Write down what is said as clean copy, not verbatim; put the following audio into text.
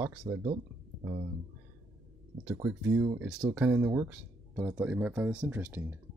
Box that I built. It's a quick view. It's still kind of in the works, but I thought you might find this interesting.